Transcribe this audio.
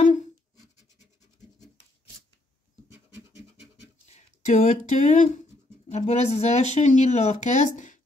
Töltő, ebből ez az első nyillal kezd.